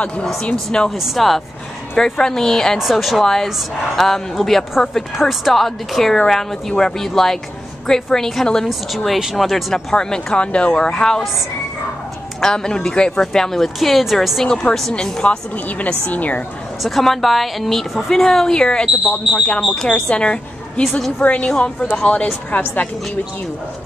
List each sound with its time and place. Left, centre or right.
0.2 s speech: centre
0.9 s speech: centre
2.8 s speech: centre
8.6 s speech: centre
9.9 s speech: centre
12.4 s speech: centre
14.4 s speech: centre
15.5 s a woman's voice: left
16.8 s a woman's voice: centre; by 22.8 s left